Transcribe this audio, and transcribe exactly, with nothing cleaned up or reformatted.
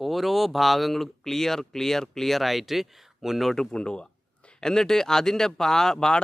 ഓരോ ഭാഗങ്ങളും clear clear clear ആയിട്ട് മുന്നോട്ട് കൊണ്ടുപോവുക. എന്നിട്ട് അതിന്റെ പാ പാഠ.